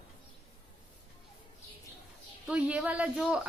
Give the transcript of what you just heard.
तो ये वाला जो